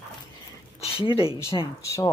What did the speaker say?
Tirei, gente, ó.